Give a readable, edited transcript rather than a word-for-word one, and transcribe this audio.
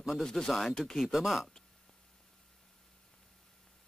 Is designed to keep them out.